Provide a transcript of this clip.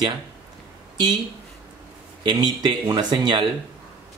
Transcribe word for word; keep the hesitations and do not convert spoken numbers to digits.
Y emite una señal.